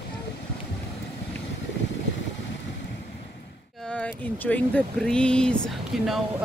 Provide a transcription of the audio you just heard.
Enjoying the breeze, you know.